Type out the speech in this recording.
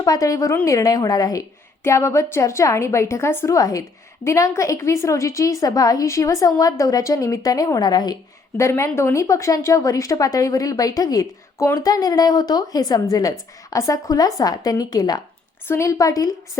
पातळीवरून निर्णय होणार आहे. त्याबाबत चर्चा आणि बैठका सुरू आहेत. दिनांक 21 रोजीची सभा ही शिवसंवाद दौऱ्याच्या निमित्ताने होणार आहे. दरम्यान दोन्ही पक्षांच्या वरिष्ठ पातळीवरील बैठकीत कोणता निर्णय होतो हे समजेलच, असा खुलासा त्यांनी केला. सुनील पाटील.